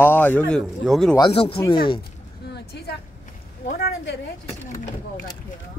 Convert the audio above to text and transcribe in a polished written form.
아, 여기는 완성품이. 제작 원하는 대로 해주시는 것 같아요.